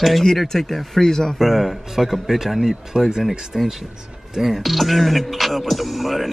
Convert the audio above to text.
That heater take that freeze off. Bruh, fuck a bitch, I need plugs and extensions. Damn. I came in the club with the mud and